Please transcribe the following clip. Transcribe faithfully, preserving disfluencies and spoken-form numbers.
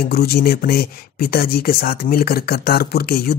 गुरु जी ने अपने पिताजी के साथ मिलकर करतारपुर के युद्ध।